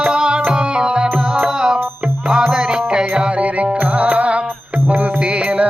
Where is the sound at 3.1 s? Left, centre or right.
Right.